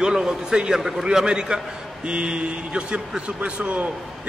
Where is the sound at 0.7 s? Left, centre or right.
Centre.